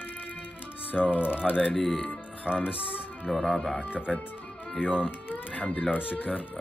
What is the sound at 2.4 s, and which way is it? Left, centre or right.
Speech, right.